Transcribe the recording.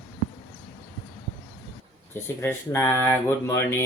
Jay Shri Krishna, good morning.